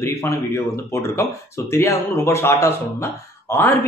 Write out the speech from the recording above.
பிரீஃபான video வந்து போட்டிருக்கோம். So தெரியாதவங்களும் ரொம்ப ஷார்ட்டாக சொல்லணும்னா, ஆர்பிஐ.